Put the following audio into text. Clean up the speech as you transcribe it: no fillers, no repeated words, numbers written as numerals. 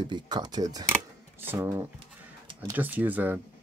Be cutted. So I just use a